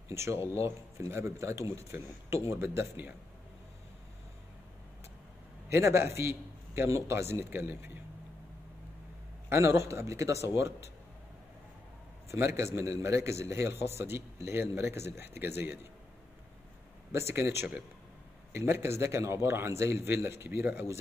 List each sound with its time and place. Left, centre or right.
0.1 s a man's voice: right
5.7 s a man's voice: right
9.5 s a man's voice: right
12.3 s a man's voice: right
17.1 s a man's voice: right